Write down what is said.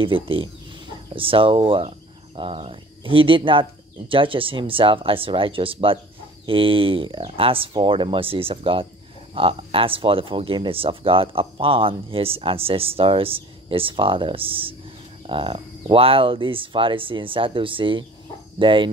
Activity. So he did not judge himself as righteous, but he asked for the mercies of God, asked for the forgiveness of God upon his ancestors, his fathers. While these Pharisees and Sadducees, they